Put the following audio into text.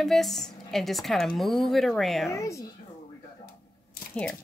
Canvas and just kind of move it around. Here.